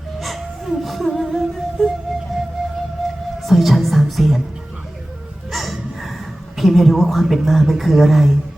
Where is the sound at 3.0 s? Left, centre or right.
Centre.